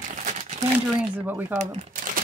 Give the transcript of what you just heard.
Tangerines is what we call them.